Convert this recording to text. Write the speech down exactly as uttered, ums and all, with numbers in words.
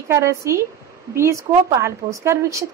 रस ही बीज को पाल पोस कर विकसित।